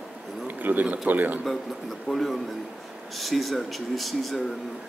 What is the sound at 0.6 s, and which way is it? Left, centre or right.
Speech, right.